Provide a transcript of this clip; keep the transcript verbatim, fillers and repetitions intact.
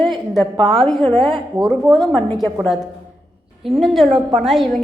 இந்த பாவிகளை ஒருபோதும் மன்னிக்கக்கூடாது. இன்னும் சொல்லப்போனால் இவங்க.